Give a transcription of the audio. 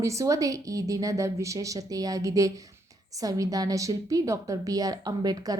ಮೂಡಿಸುವುದೇ ಈ ದಿನದ ವಿಶೇಷತೆಯಾಗಿದೆ. ಸಂವಿಧಾನ ಶಿಲ್ಪಿ doctor BR Ambedkar.